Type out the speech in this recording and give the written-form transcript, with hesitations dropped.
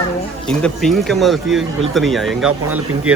இந்த பிங்க் முதல்ல தீ வெளுத்தனியா, எங்க போனாலும் பிங்க்.